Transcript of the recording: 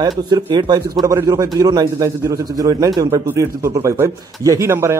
है तो सिर्फ 8564880530 9696066089 7523864455 यही नंबर है।